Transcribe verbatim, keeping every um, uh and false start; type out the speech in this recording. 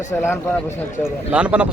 लहानपणापासून. लहानपणापासून.